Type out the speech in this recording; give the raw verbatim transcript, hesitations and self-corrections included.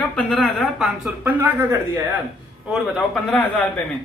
पंद्रह हजार पांच सौ, पंद्रह का कर दिया यार। और बताओ पंद्रह हजार रुपए में।